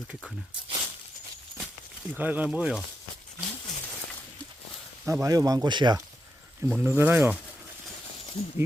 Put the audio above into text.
이렇게 크네. 이 가위가 뭐요? 아, 봐요, 망고씨야. 먹는 거라요.